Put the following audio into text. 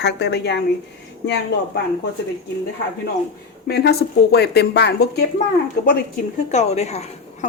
ผักแต่ละอย่างนี่ย่างรอบบ้านพอจะได้กินเด้อค่ะพี่น้องแม่นถ้าสิปลูกไว้เต็มบ้านบ่เก็บมาก็บ่ได้กินคือเก่าเด้อค่ะเฮา